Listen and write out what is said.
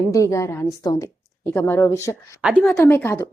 ఎండీగా రాణిస్తోంది. ఇక మరో విషయం, అది మాత్రమే కాదు.